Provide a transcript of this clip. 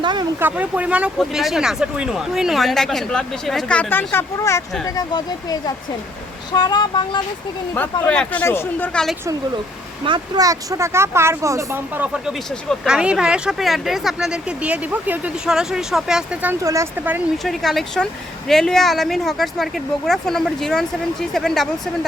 দাম এবং কাপড়ের পরিমাণও খুব বেশি না। 2 in 1। 2 in 1 দেখেন, ব্ল্যাক বেশি, মানে কাতান কাপড়ও 100 টাকা গজে পেয়ে যাচ্ছেন। সারা বাংলাদেশ থেকে নিতে মাত্র পারেন আপনারা এই 100। সুন্দর কালেকশনগুলো, মাত্র 100 টাকা পার গজ। বাম্পার অফার, কেউ বিশ্বাসই করতে পারবেন না। আমি ভাইয়ের শপের অ্যাড্রেস আপনাদেরকে দিয়ে দিব। কেউ যদি সরাসরি শপে আসতে চান, চলে আসতে পারেন মিশরি কালেকশন, রেলওয়ে আলামিন hawkers market, Bogura. Phone নম্বর 0173777।